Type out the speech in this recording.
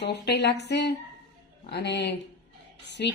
Soft લાગશે અને sweet.